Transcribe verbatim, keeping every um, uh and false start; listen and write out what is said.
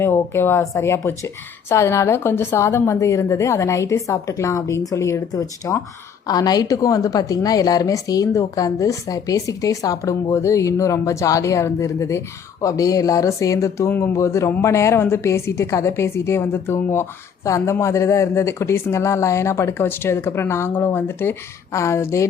ஓகேவா, சரியாக போச்சு. ஸோ அதனால் கொஞ்சம் சாதம் வந்து இருந்தது, அதை நைட்டே சாப்பிட்டுக்கலாம் அப்படின்னு சொல்லி எடுத்து வச்சிட்டோம். நைட்டுக்கும் வந்து பார்த்திங்கன்னா எல்லாருமே சேர்ந்து உட்காந்து ச பேசிக்கிட்டே சாப்பிடும்போது இன்னும் ரொம்ப ஜாலியாக இருந்து இருந்தது. அப்படியே எல்லோரும் சேர்ந்து தூங்கும்போது ரொம்ப நேரம் வந்து பேசிட்டு கதை பேசிகிட்டே வந்து தூங்குவோம். ஸோ அந்த மாதிரி தான் இருந்தது. குட்டீஸுங்கெல்லாம் லைனாக படுக்க வச்சுட்டு அதுக்கப்புறம் நாங்களும் வந்துட்டு.